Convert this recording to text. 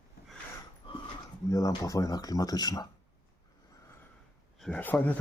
Nie, lampa fajna, klimatyczna. Fajny.